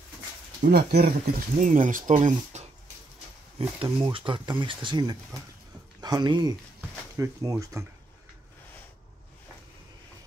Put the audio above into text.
Yläkertakin tässä mun mielestä oli, mutta nyt en muista, että mistä sinne päin. No niin, nyt muistan.